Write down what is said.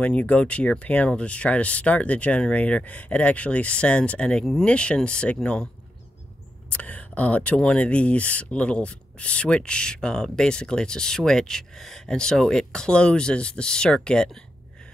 When you go to your panel to try to start the generator, it actually sends an ignition signal to one of these little switch. Basically, it's a switch, and so it closes the circuit.